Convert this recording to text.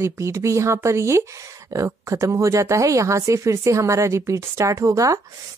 Repeat भी यहाँ पर ये खत्म हो जाता है। यहाँ से फिर से हमारा रिपीट स्टार्ट होगा।